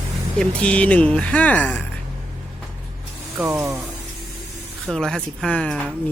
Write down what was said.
MT 15ก็เครื่อง155มี